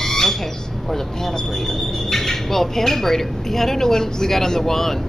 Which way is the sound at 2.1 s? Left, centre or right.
Centre.